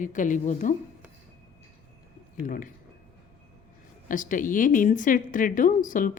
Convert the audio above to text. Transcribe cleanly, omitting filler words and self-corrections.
ಕಲಿಬೋದು. ಇಲ್ಲಿ ನೋಡಿ, ಅಷ್ಟೇ. ಏನು ಇನ್ಸೈಡ್ ಥ್ರೆಡ್ಡು ಸ್ವಲ್ಪ.